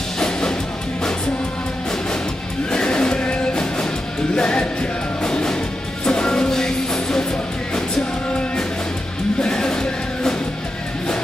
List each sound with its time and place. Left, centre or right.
0.2 s music: centre
2.7 s music: left
9.4 s music: left